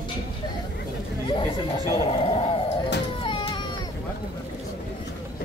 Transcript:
Es el Museo de la.